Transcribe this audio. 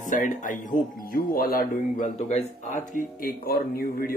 Side I hope you all are doing well. तो guys आज की एक और न्यू वीडियो।